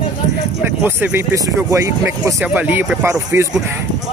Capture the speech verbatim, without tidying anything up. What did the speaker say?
Como é que você vem para esse jogo aí? Como é que você avalia o preparo físico?